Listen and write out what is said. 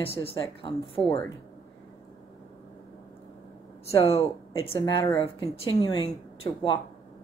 That come forward. So it's a matter of continuing to walk.